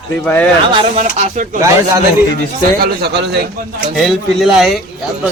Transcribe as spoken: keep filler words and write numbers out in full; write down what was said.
Free fire. काय झालं दिसते. सकाळू सकाळू एक हेल्प पिलेला आहे.